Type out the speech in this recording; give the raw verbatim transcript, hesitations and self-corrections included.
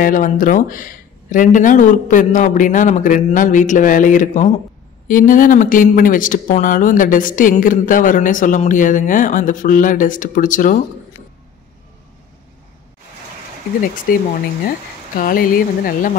வேலை வந்துடும். ரெண்டு நாள் ஊருக்கு போயிருந்தோம் அப்படின்னா நமக்கு ரெண்டு நாள் வீட்டில் வேலை இருக்கும். என்னதான் நம்ம க்ளீன் பண்ணி வச்சுட்டு போனாலும் இந்த டஸ்ட்டு எங்கேருந்து தான் வரும்னே சொல்ல முடியாதுங்க. அந்த ஃபுல்லாக டஸ்ட்டு பிடிச்சிரும். இது next day morning. காலையிலேயே வந்து நல்லா.